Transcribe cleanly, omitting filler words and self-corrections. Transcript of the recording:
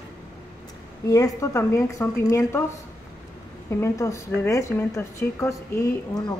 Y esto también que son pimientos, pimientos bebés, pimientos chicos y uno.